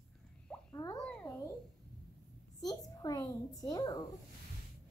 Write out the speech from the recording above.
Okay. She's playing too.